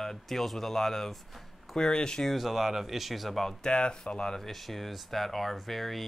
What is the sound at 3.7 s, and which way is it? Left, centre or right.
Speech, left.